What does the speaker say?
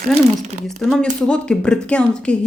Я не можу то їсти. Воно мені солодке, бридке, воно таке.